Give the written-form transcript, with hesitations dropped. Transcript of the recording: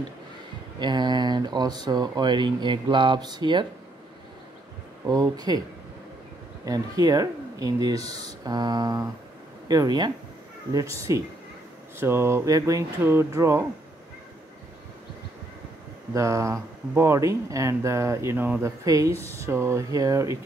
And also wearing a gloves here. Okay, and here in this area, let's see. So we are going to draw the body and the the face. So here you